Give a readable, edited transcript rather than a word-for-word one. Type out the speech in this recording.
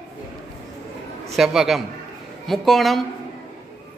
செவ்வகம். முக்கோணம்.